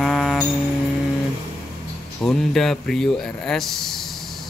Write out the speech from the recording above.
Honda Brio RS.